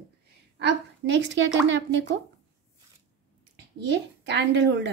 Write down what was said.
अब नेक्स्ट क्या करना है अपने को, ये कैंडल होल्डर।